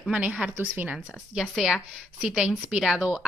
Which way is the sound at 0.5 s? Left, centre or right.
Right.